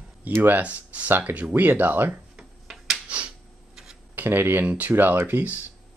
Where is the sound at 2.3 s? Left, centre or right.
Centre.